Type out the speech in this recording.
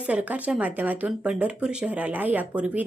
सरकारच्या माध्यमातून पंढरपूर शहराला यापूर्वी.